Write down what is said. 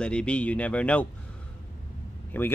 Let it be, you never know. Here we go.